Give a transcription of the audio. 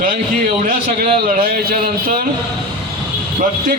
कारण की एवढ्या सगळ्या लढाईच्या नंतर प्रत्येक.